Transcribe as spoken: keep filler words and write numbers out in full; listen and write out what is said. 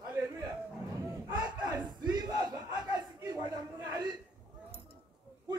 Haleluya. Akaziva zvaakasikirwa naMwari.